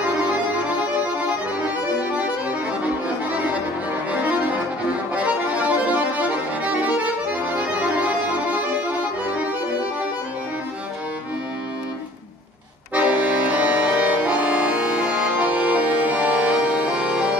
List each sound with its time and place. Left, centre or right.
4.1 s music: right
5.9 s accordion: right
12.9 s accordion: right
16.5 s music: centre